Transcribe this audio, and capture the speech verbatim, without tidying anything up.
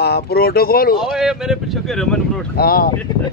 Protocol. आओ, ये मेरे पीछे के रमन प्रोटोकॉल। हाँ।